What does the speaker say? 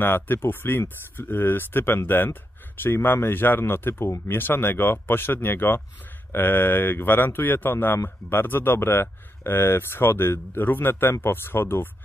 Typu Flint z typem Dent, czyli mamy ziarno typu mieszanego, pośredniego. Gwarantuje to nam bardzo dobre wschody, równe tempo wschodów.